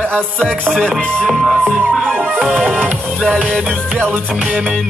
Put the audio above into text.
О сексе 18+. Для леди сделайте мне.